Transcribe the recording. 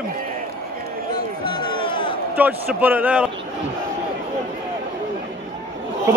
Dodged the bullet there. Come